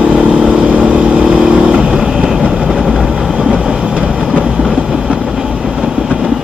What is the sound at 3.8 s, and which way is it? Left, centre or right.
Train, right.